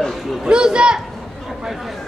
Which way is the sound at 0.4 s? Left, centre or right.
Centre.